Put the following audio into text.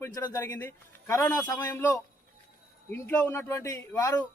జరిగింది. కరోనా సమయంలో ఇంట్లో ఉన్నటువంటి వారు.